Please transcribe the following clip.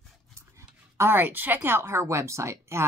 All right, check out her website.